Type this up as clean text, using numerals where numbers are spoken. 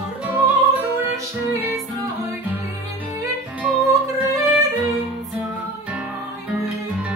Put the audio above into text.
Rodul și străinii cu credință i-ai.